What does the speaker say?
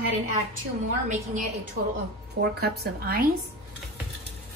Go ahead and add 2 more, making it a total of 4 cups of ice.